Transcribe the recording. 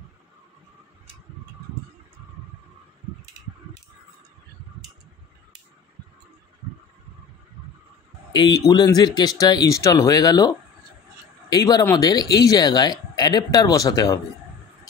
এই উলেনজির কেসটা ইনস্টল হয়ে গেল। এইবার আমাদের এই জায়গায় অ্যাডাপ্টার বসাতে হবে।